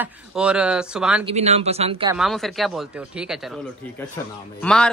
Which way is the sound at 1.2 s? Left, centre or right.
Right.